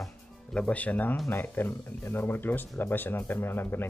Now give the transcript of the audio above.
Labas siya ng normal close, labas siya ng terminal number.